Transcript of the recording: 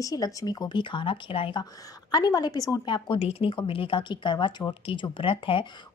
ऋषि लक्ष्मी को भी खाना खिलाएगा। आने वाले एपिसोड में आपको देखने को मिलेगा कि करवा चौथ की जो व्रत है।